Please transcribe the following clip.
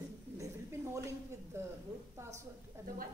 There will be no link with the root password. I mean, The what?